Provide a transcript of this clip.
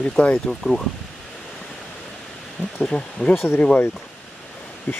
Летает вокруг. Вот уже созревает.